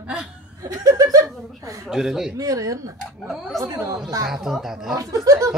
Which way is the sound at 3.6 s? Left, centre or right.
Right.